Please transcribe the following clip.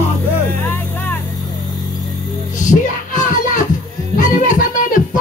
She a all that. And the rest of me.